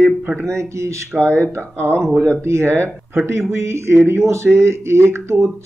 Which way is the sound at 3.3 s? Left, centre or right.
Right.